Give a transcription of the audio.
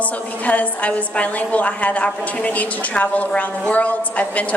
Also, because I was bilingual, I had the opportunity to travel around the world. I've been to